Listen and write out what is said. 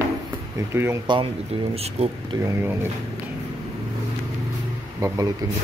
Ito yung pump, ito yung scoop, ito yung unit. Babalutin ko.